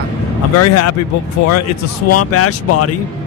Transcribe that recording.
I'm very happy for it. It's a swamp ash body.